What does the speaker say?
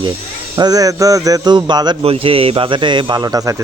যেহেতু বাজেট বলছে, এই বাজেটে ভালোটা চাইতে।